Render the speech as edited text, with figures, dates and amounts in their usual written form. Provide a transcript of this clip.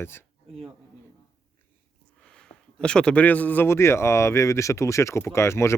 Ні, ні. А що, то бери заводи, а виведи ще ту лошичку покажеш. Може.